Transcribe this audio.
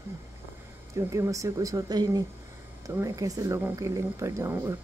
क्योंकि मुझसे कुछ होता ही नहीं, तो मैं कैसे लोगों के लिंक पर जाऊँ और।